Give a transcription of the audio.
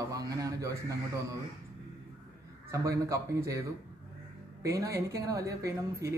അപ്പോൾ അങ്ങനെയാണ് ജോയ്സിന്റെ അങ്ങോട്ട് വന്നത്. സംഭവം ഇന്ന് കപ്പിങ് ചെയ്തു. പെയിനോ എനിക്കങ്ങനെ വലിയ പെയിനൊന്നും ഫീൽ.